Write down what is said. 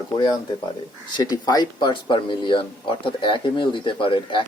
করে আনতে পারে। সেটি 5 parts per million, অর্থাৎ 1 ml দিতে পারেন 1।